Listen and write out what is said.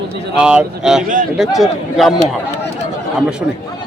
আর এটা হচ্ছে গ্রাম্য হাট। আমরা শুনি।